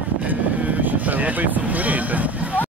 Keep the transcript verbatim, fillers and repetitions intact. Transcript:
E, Šitą labai sūkuriai ten.